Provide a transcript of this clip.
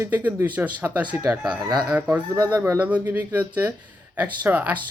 থেকে 287 টাকা। কক্সবাজার ব্রয়লার মুরগি বিক্রি হচ্ছে 100।